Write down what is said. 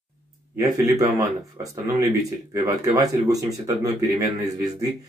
Я Филипп Романов, астроном-любитель, первооткрыватель 81 переменной звезды.